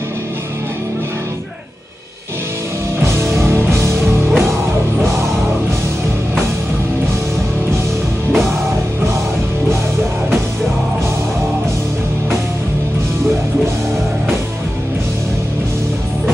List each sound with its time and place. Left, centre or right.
3.0 s music: right
4.0 s music: centre
8.3 s music: centre